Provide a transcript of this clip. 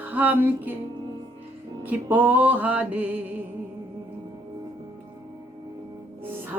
함께 기뻐하네.